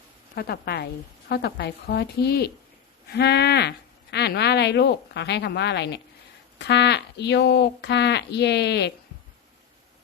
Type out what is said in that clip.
ข้อต่อไป ข้อต่อไปข้อที่ 5อ่านว่าอะไรลูก เขาให้คำว่าอะไรเนี่ย คะโยกคะเยก